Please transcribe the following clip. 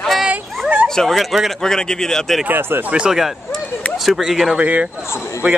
Hey. So we're gonna give you the updated cast list. We still got Super Egan over here. We